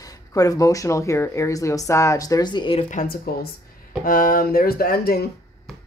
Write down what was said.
Quite emotional here, Aries, Leo, Sag. There's the Eight of Pentacles. There's the ending.